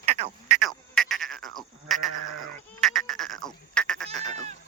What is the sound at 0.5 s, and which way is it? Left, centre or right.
Frog, centre.